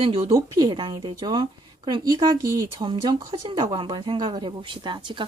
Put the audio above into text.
요 높이에 해당이 되죠. 그럼 이 각이 점점 커진다고 한번 생각을 해봅시다. 직각.